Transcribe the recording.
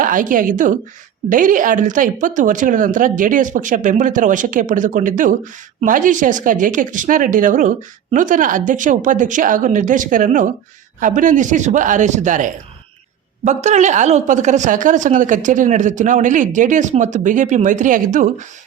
ಆಯ್ಕೆಯಾಗಿದ್ದು, ಡೈರಿ ಆಡಳಿತ 20 ವರ್ಷಗಳ ನಂತರ ಜೆಡಿಎಸ್ ಪಕ್ಷ ಬೆಂಬಲಿತರ ವಶಕ್ಕೆ ಪಡೆದುಕೊಂಡಿದ್ದು, ಮಾಜಿ ಶಾಸಕ ಜೆಕೆ ಕೃಷ್ಣಾರೆಡ್ಡಿರವರು ನೂತನ ಅಧ್ಯಕ್ಷ, ಉಪಾಧ್ಯಕ್ಷ ಹಾಗೂ ನಿರ್ದೇಶಕರನ್ನು ಅಭಿನಂದಿಸಿ ಶುಭ ಹಾರೈಸಿದ್ದಾರೆ. ಭಕ್ತರಹಳ್ಳಿ ಹಾಲು ಉತ್ಪಾದಕರ ಸಹಕಾರ ಸಂಘದ ಕಚೇರಿಯಲ್ಲಿ ನಡೆದ ಚುನಾವಣೆಯಲ್ಲಿ ಜೆಡಿಎಸ್ ಮತ್ತು ಬಿಜೆಪಿ ಮೈತ್ರಿಯಾಗಿದ್ದು.